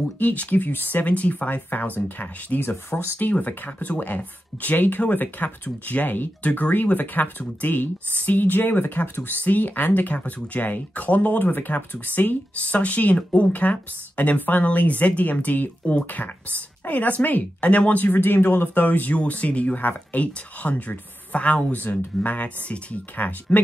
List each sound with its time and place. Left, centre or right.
0.2 s speech: left
21.7 s speech: left